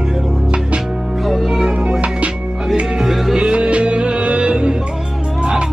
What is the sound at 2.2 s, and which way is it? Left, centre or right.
Music, right.